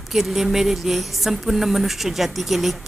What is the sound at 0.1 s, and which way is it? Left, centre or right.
A woman's voice, centre.